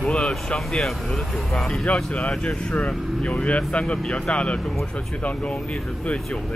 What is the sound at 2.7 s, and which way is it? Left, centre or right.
Speech, left.